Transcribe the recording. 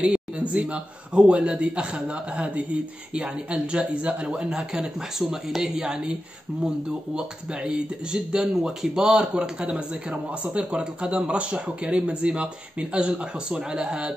بنزيما هو الذي أخذ هذه يعني الجائزة، ألا وأنها كانت محسومة إليه يعني منذ وقت بعيد جدا. وكبار كرة القدم أعزائي الكرام وأساطير كرة القدم رشحوا كريم بنزيما من أجل الحصول على هذا.